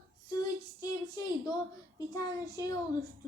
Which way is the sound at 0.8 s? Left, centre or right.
Centre.